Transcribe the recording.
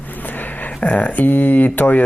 I to jest.